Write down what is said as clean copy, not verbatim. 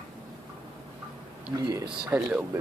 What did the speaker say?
Yes, hello, baby.